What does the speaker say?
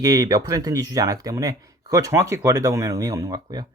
이게 몇 퍼센트인지 주지 않았기 때문에 그걸 정확히 구하려다 보면 의미가 없는 것 같고요.